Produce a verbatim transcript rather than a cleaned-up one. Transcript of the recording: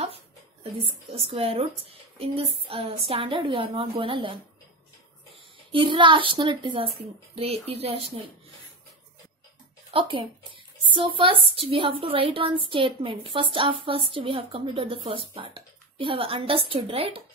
This square roots in this uh, standard we are not going to learn. Irrational, it is asking. Irrational. Okay, so first we have to write one statement. First, uh, first we have completed the first part. We have understood, right?